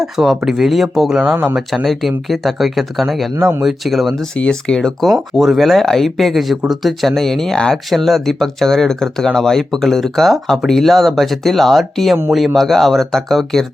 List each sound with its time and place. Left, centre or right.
0.0 s speech: centre
1.1 s speech: centre
1.7 s speech: centre
4.4 s speech: centre
5.0 s speech: centre
7.9 s speech: centre